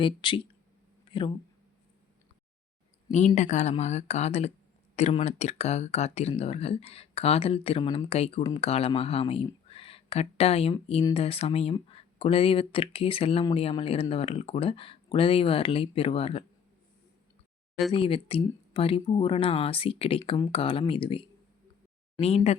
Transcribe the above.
வெற்றி பெறும். நீண்ட காலமாக காதல் திருமணத்திற்காக காத்திருந்தவர்கள் காதல் திருமணம் கைகூடும் காலமாக அமையும். கட்டாயம் இந்த சமயம் குலதெய்வத்திற்கே செல்ல முடியாமல் இருந்தவர்கள் கூட குலதெய்வ அருளை பெறுவார்கள். குலதெய்வத்தின் பரிபூரண ஆசி கிடைக்கும் காலம் இதுவே. நீண்ட.